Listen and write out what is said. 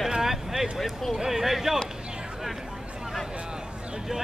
Hey, Joey.